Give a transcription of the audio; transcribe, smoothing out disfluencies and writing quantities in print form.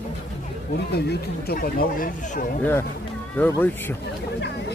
우리도 유튜브 쪽까지 나오게 해주시오. 예, 여기 보십시오.